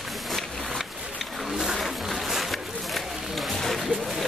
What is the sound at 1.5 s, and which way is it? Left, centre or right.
Vehicle, centre.